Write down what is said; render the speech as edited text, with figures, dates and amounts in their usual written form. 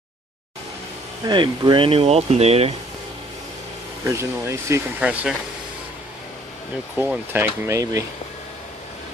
Hey, brand new alternator. Original AC compressor. New coolant tank, maybe.